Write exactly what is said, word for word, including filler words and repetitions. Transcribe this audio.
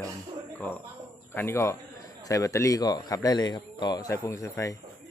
ก็คันนี้ก็ใส่แบตเตอรี่ก็ขับได้เลยครับ ต่อสายฟงสายไฟ